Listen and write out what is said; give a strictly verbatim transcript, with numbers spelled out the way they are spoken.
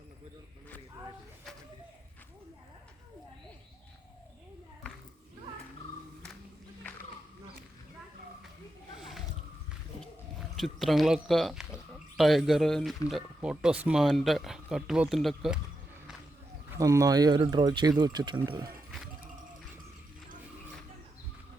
ചിത്രങ്ങളൊക്കെ ടൈഗറിന്റെ ഫോട്ടോസ്, മാന്റെ, കാട്ടുപോത്തിന്റെ ഒക്കെ നന്നായി അവർ ഡ്രോ ചെയ്ത് വെച്ചിട്ടുണ്ട്.